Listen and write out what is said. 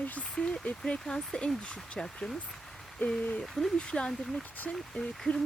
Enerjisi, frekansı en düşük çakramız. Bunu güçlendirmek için kırmızı